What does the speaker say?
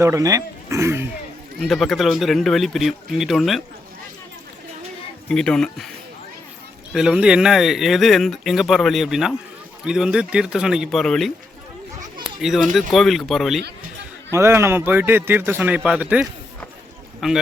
உடனே இந்த பக்கத்தில் வந்து ரெண்டு வழி பிரியும். இங்கிட்ட ஒன்று, இங்கிட்ட ஒன்று. இதில் வந்து என்ன எது எங்கே போகிற வழி அப்படின்னா, இது வந்து தீர்த்த சுனைக்கு போகிற வழி, இது வந்து கோவிலுக்கு போகிற வழி. முதல்ல நம்ம போயிட்டு தீர்த்த சுனையை பார்த்துட்டு அங்கே.